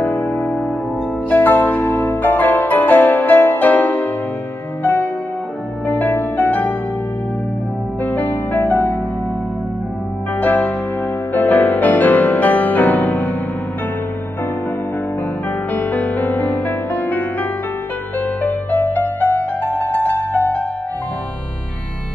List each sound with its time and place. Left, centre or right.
1.3 s music: left
5.9 s music: left
8.0 s music: left
10.4 s music: left
15.7 s music: left
18.9 s music: left